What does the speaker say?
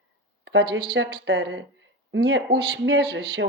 24. Nie uśmierzy się.